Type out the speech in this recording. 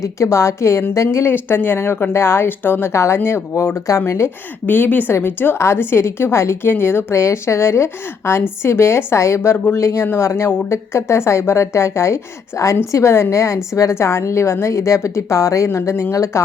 ശരിക്കും ബാക്കി എന്തെങ്കിലും ഇഷ്ടം ജനങ്ങൾക്കുണ്ടെങ്കിൽ ആ ഇഷ്ടമൊന്ന് കളഞ്ഞ് കൊടുക്കാൻ വേണ്ടി ബീബി ശ്രമിച്ചു. അത് ശരിക്കും ഫലിക്കുകയും ചെയ്തു. പ്രേക്ഷകർ അൻസിബയെ സൈബർ ബുള്ളിങ് എന്ന് പറഞ്ഞ ഒടുക്കത്തെ സൈബർ അറ്റാക്കായി. അൻസിബ തന്നെ അൻസിബയുടെ ചാനലിൽ വന്ന് ഇതേപ്പറ്റി പറയുന്നുണ്ട്. നിങ്ങൾ.